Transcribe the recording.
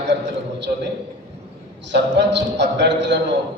కార్యకర్తలు కూర్చొని సర్పంచ్ అభ్యర్థులను.